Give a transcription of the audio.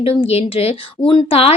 என்று உன் தாய்.